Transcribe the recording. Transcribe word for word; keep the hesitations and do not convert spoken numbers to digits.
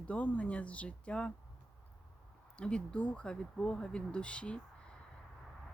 Повідомлення з життя від духа, від Бога, від душі.